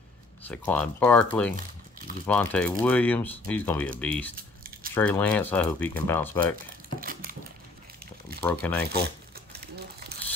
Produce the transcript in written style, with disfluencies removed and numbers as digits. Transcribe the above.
Saquon Barkley, Javonte Williams. He's going to be a beast. Trey Lance, I hope he can bounce back. Broken ankle.